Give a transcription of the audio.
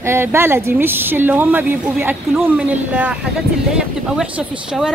بلدي، مش اللي هم بيبقوا بياكلوهم من الحاجات اللي هي بتبقى وحشة في الشوارع.